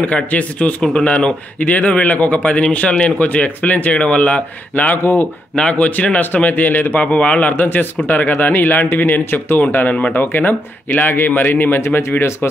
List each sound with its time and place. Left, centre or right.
0.0 s a man's voice: left
4.9 s speech: left
5.6 s a man's voice: left
10.2 s a man's voice: left